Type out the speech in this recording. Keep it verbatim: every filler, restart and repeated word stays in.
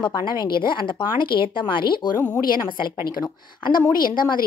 நம்ம பண்ண வேண்டியது அந்த பானைக்கு ஏற்ற மாதிரி ஒரு மூடியை நம்ம செலக்ட் பண்ணிக்கணும். அந்த மூடி எந்த மாதிரி